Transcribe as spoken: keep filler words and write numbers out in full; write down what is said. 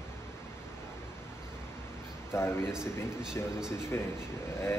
Tá, eu ia ser bem clichê, mas vou ser diferente. É.